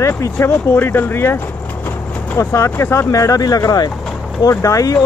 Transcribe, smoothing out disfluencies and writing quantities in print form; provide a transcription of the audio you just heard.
पीछे वो पोरी डल रही है और साथ के साथ मैडा भी लग रहा है और डाई।